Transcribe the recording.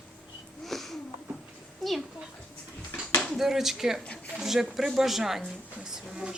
Ні. Дирочки вже при бажанні ми собі можемо.